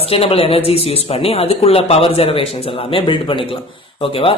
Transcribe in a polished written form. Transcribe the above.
Sustainable energies use பண்ணி அதுக்குள்ள power generations எல்லாமே பில்ட் பண்ணிக்கலாம். ஓகேவா?